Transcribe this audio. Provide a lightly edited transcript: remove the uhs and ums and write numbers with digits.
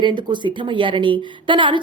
చేరేందుకు సిద్ధమయ్యారని, తన